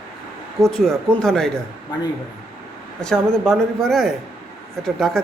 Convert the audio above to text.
কচুয়া কোন থানা এটা? বানারীপাড়া। আচ্ছা, আমাদের বানারীপাড়ায় একটা ডাকাত।